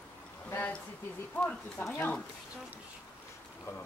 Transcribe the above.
Bah, c'est tes épaules qui s'orientent. Putain, je me suis.